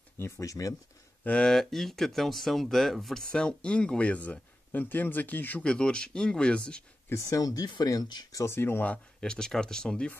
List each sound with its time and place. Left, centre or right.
0.2 s speech: left
1.2 s speech: centre
1.5 s speech: centre
7.1 s speech: left
8.4 s speech: left
9.2 s speech: centre